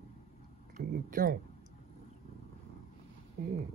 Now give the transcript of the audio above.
むちゃん。うん。